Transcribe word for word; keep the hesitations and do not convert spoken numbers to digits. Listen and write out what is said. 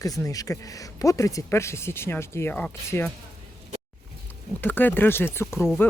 Знижки. По тридцять перше січня аж діє акція. Таке драже цукрове.